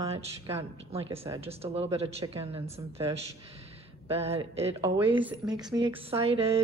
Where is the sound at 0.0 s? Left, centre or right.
Centre.